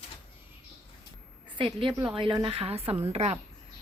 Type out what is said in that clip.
เสร็จเรียบร้อยแล้วนะคะสำหรับ